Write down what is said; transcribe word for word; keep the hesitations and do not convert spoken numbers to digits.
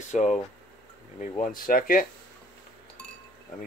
So give me one second. Let me